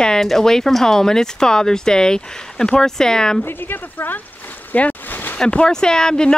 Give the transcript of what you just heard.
And away from home, and it's Father's Day, and poor Sam. Did you get the front? Yeah. And poor Sam did not.